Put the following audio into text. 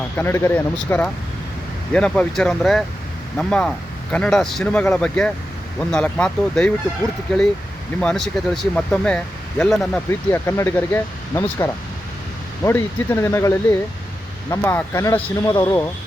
ಕನ್ನಡಿಗರೇ ನಮಸ್ಕಾರ. ಏನಪ್ಪ ವಿಚಾರ ಅಂದರೆ, ನಮ್ಮ ಕನ್ನಡ ಸಿನಿಮಾಗಳ ಬಗ್ಗೆ ಒಂದು ನಾಲ್ಕು ಮಾತು ದಯವಿಟ್ಟು ಪೂರ್ತಿ ಕೇಳಿ, ನಿಮ್ಮ ಅನಿಸಿಕೆ ತಿಳಿಸಿ. ಮತ್ತೊಮ್ಮೆ ಎಲ್ಲ ನನ್ನ ಪ್ರೀತಿಯ ಕನ್ನಡಿಗರಿಗೆ ನಮಸ್ಕಾರ. ನೋಡಿ, ಇತ್ತೀಚಿನ ದಿನಗಳಲ್ಲಿ ನಮ್ಮ ಕನ್ನಡ ಸಿನಿಮಾದವರು.